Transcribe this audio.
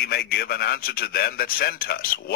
May give an answer to them that sent us.